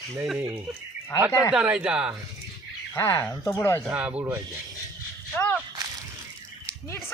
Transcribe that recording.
नाही नाही, हातात धरायचा. हा, आणि तो बुडवायचा. हा, बुडवायचा. हो, नीट.